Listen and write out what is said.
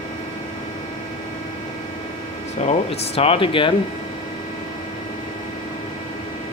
So it starts again.